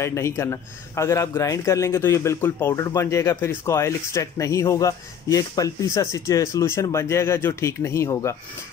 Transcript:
नहीं करना। अगर आप ग्राइंड कर लेंगे तो ये बिल्कुल पाउडर बन जाएगा, फिर इसको ऑयल एक्सट्रैक्ट नहीं होगा, ये एक पल्पी सा सोल्यूशन बन जाएगा जो ठीक नहीं होगा।